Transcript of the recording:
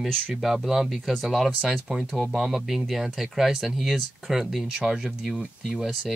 Mystery Babylon, because a lot of signs point to Obama being the Antichrist, and he is currently in charge of the USA.